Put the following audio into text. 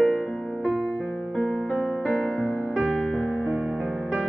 (no speech)